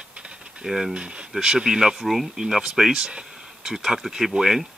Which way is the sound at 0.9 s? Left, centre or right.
Right.